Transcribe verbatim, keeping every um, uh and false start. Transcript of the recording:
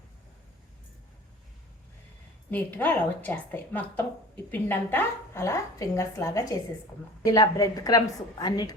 నీట్గా అలా వచ్చేస్తాయి. మొత్తం ఈ పిండి అంతా అలా ఫింగర్స్ లాగా చేసేసుకుందాం. ఇలా బ్రెడ్ క్రమ్స్ అన్నిటి.